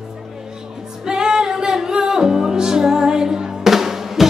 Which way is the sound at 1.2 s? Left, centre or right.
Centre.